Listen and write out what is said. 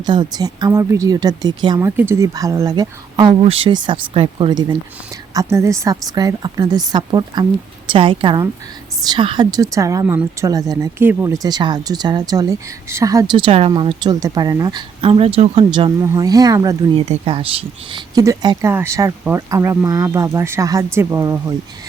কথা হচ্ছে, আমার ভিডিওটা দেখে আমাকে যদি ভালো লাগে অবশ্যই সাবস্ক্রাইব করে দিবেন। আপনাদের সাবস্ক্রাইব, আপনাদের সাপোর্ট আমি চাই, কারণ সাহায্য ছাড়া মানুষ চলা যায় না। কে বলেছে সাহায্য ছাড়া চলে? সাহায্য ছাড়া মানুষ চলতে পারে না। আমরা যখন জন্ম হয়, হ্যাঁ আমরা দুনিয়া থেকে আসি, কিন্তু একা আসার পর আমরা মা বাবার সাহায্যে বড় হই।